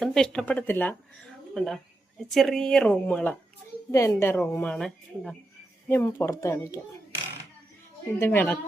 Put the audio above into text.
ഇഷ്ടപ്പെടത്തില്ല. കണ്ടോ, ചെറിയ റൂമുകളാണ്. ഇത് എന്റെ റൂമാണ്. കണ്ടോ, ഞാൻ പുറത്ത് കാണിക്കാം. ഇത് വിളക്ക്.